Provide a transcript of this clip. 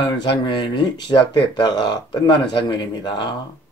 장면이 시작됐다가 끝나는 장면입니다.